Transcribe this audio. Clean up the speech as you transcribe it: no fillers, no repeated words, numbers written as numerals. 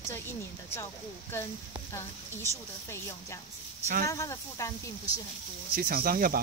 这一年的照顾跟移树的费用这样子，其他他的负担并不是很多。其实厂商要把。